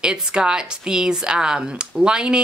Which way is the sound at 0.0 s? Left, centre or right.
Centre.